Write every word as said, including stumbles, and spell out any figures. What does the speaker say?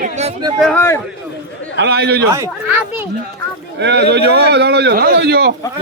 હાલો, આવી જોજો, એ જોજો, ચાલો જો, ચાલો જો.